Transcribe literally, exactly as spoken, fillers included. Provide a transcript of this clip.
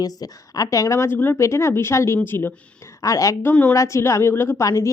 এসছে। আর ট্যাংরা মাছগুলোর পেটে না বিশাল ডিম ছিল আর একদম নোংরা ছিল। আমি ওগুলোকে পানি দিয়ে।